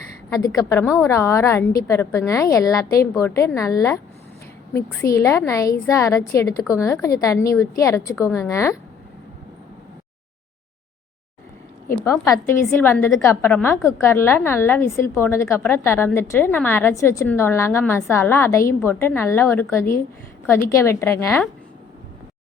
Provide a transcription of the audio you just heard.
அதுக்கப்புறமா ஒரு 6 அண்டி பருப்புங்க. எல்லாத்தையும் போட்டு நல்லா மிக்சியில் நைஸாக அரைச்சி எடுத்துக்கோங்க. கொஞ்சம் தண்ணி ஊற்றி அரைச்சிக்கோங்க. இப்போ 10 விசில் வந்ததுக்கு அப்புறமா குக்கரில் நல்லா விசில் போனதுக்கப்புறம் திறந்துட்டு நம்ம அரைச்சி வச்சுருந்தோம்லாங்க மசாலா, அதையும் போட்டு நல்லா ஒரு கொதிக்க விட்டுருங்க.